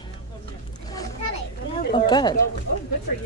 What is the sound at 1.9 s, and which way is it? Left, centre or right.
Speech, centre.